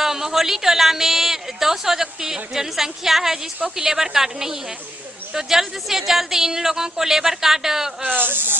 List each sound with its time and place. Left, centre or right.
0.0 s a woman's voice: centre
8.0 s speech: right